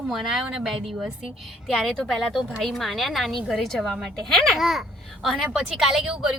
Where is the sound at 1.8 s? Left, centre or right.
Centre.